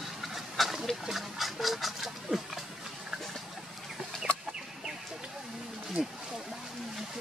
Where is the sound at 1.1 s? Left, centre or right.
Centre.